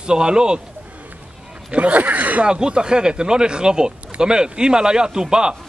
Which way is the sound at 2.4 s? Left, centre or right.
Right.